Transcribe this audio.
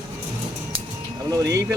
আপনার এই।